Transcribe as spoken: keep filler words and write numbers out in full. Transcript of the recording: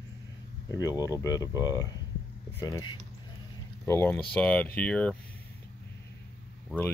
Maybe a little bit of uh, the finish. Go along the side here. Really.